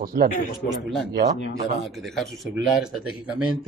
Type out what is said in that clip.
Postulantes. Los postulantes. Ya van a dejar su celular estratégicamente.